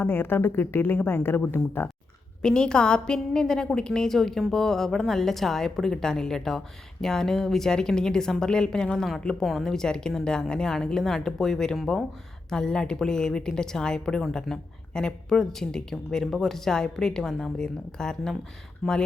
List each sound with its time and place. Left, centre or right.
0.0 s speech: left
2.4 s a woman's voice: centre
9.4 s a woman's voice: centre
18.8 s speech: centre